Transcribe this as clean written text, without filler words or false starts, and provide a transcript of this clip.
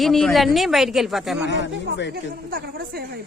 ఈ నీళ్ళన్నీ బయటికి వెళ్ళిపోతాయి మనకి. నీళ్ళు బయటకు వెళ్తాయి. అక్కడ కూడా సేవ్.